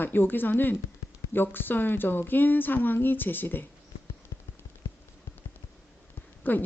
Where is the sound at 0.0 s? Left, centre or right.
Left.